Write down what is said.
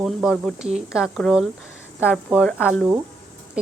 বরবটি, কাঁকরোল, তারপর আলু।